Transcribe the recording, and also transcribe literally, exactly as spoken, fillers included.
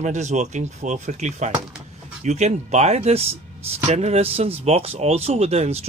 Is working perfectly fine. You can buy this standard resistance box also with the instrument.